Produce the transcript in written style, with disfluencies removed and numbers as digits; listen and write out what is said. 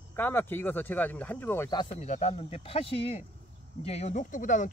까맣게 익어서 제가 지금 한 주먹을 땄습니다. 땄는데 팥이 이제 요 녹두보다는.